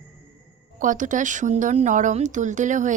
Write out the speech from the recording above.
কতটা সুন্দর নরম তুলতুলে হয়ে।